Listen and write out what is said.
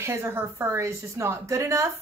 His or her fur is just not good enough.